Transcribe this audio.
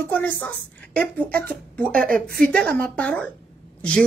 Reconnaissance et pour être fidèle à ma parole, je